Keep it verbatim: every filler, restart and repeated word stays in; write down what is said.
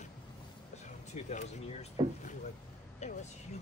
two thousand years, like It was huge.